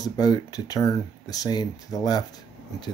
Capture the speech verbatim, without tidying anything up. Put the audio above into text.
The boat to turn the same to the left and to